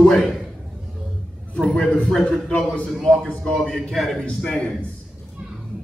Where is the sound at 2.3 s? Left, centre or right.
Centre.